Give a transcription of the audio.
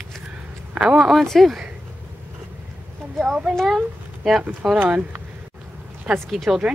I want one too. Can you open them? Yep, hold on. Pesky children.